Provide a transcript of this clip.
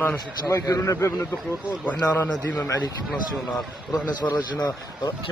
الله يديروا لنا باب ندخلوا طول. وحنا رانا ديما مع l'équipe nationale، رحنا تفرجنا.